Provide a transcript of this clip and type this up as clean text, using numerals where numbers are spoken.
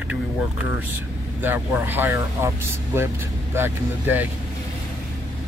Factory workers that were higher ups lived back in the day.